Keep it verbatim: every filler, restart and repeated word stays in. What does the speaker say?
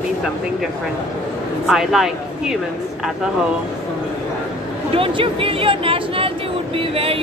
Something different. I like humans as a whole. Don't you feel your nationality would be where